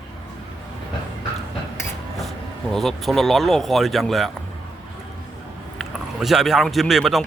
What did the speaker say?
โอ้โหสดร้อนโลกคอดีจังเลยอ่ะ ไม่ใช่พี่ฮาลองชิมดิไม่ต้อง